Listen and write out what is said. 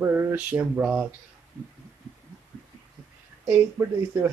Shamrock. 8 birthdays to.